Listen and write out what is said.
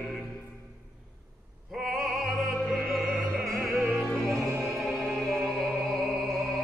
Parte del